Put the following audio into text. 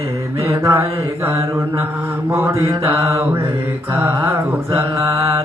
เมตไตรกรุณามุทิตาอุเบกขากุศลา